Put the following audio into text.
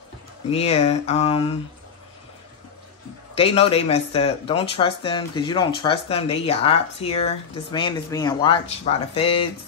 Yeah, they know they messed up. Don't trust them because you don't trust them. They your ops here. This man is being watched by the feds.